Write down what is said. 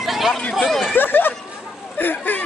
Lagi.